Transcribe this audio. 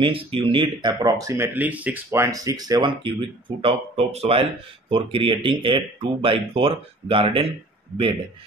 Means you need approximately 6.67 cubic foot of topsoil for creating a 2x4 garden bed.